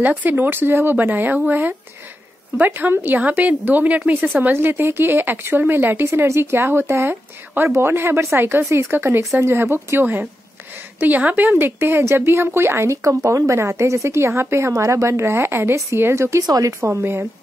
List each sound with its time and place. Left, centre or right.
0.0 s speech: right
16.4 s speech: right
16.8 s speech: right